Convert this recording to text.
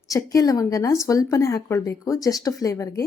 ಚಕ್ಕೆ ಲವಂಗನ ಸ್ವಲ್ಪನೇ ಹಾಕ್ಕೊಳ್ಬೇಕು, ಜಸ್ಟ್ ಫ್ಲೇವರ್ಗೆ.